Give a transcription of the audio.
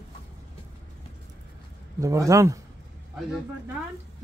Dobar dan. Ajde. Dobar dan.